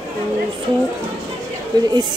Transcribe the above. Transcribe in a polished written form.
Soğuk böyle eski.